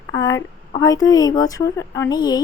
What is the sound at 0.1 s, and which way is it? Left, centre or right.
A woman's voice, centre.